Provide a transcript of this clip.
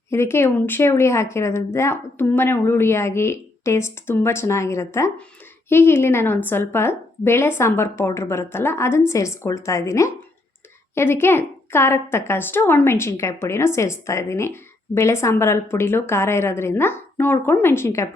ಇದಕ್ಕೆ ಹುಣಸೆ ಹುಳಿ ಹಾಕಿರೋದ್ರಿಂದ ತುಂಬಾ ಹುಳಿ ಹುಳಿಯಾಗಿ ಟೇಸ್ಟ್ ತುಂಬ ಚೆನ್ನಾಗಿರುತ್ತೆ. ಹೀಗೆ ಇಲ್ಲಿ ನಾನು ಒಂದು ಸ್ವಲ್ಪ ಬೇಳೆ ಸಾಂಬಾರು ಪೌಡ್ರ್ ಬರುತ್ತಲ್ಲ, ಅದನ್ನು ಸೇರಿಸ್ಕೊಳ್ತಾ ಇದ್ದೀನಿ. ಇದಕ್ಕೆ ಖಾರಕ್ಕೆ ತಕ್ಕಷ್ಟು ಒಣಮೆಣ್ಸಿನ್ಕಾಯಿ ಪುಡಿನೂ ಸೇರಿಸ್ತಾ ಇದ್ದೀನಿ. ಬೇಳೆ ಸಾಂಬಾರಲ್ಲಿ ಪುಡಿಲೂ ಖಾರ ಇರೋದ್ರಿಂದ ನೋಡ್ಕೊಂಡು ಮೆಣಸಿನ್ಕಾಯಿ.